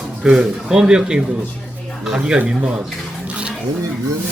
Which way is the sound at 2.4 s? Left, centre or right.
Centre.